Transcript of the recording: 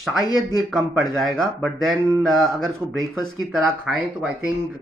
शायद ये कम पड़ जाएगा, बट then अगर इसको ब्रेकफास्ट की तरह खाएं तो I think.